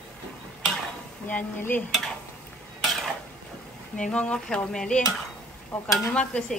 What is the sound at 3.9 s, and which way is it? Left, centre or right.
Speech, centre.